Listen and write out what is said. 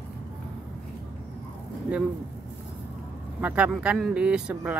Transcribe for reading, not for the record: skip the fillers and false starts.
Dimakamkan di sebelah.